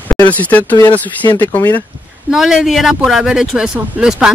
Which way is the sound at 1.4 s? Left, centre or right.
Left.